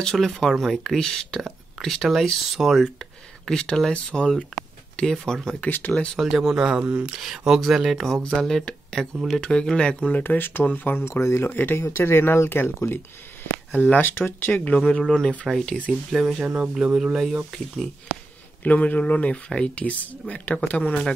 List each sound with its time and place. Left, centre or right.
0.0 s speech: centre
3.4 s speech: centre
5.6 s speech: left
6.1 s speech: centre
6.9 s speech: right
7.2 s speech: centre
10.2 s speech: left
11.0 s speech: left
14.9 s speech: centre
15.9 s speech: centre
16.4 s speech: right
16.7 s speech: centre
18.6 s speech: left